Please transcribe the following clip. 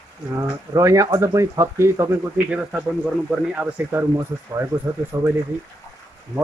र यहाँ अझ पनि थप केही तपाईँको चाहिँ व्यवस्थापन गर्नुपर्ने आवश्यकताहरू महसुस भएको छ, त्यो सबैले चाहिँ।